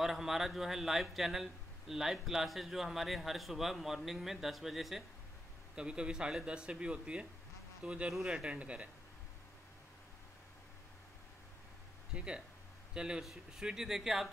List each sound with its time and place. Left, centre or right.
0.0 s speech: centre
5.8 s speech: centre
12.2 s speech: centre